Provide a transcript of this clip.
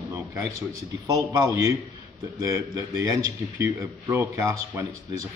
Okay, so it's a default value that the engine computer broadcasts when there's a